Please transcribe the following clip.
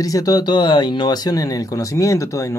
Patricia, toda innovación en el conocimiento, toda